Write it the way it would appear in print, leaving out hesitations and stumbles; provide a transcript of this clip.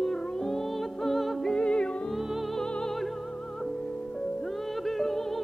Mourante viola.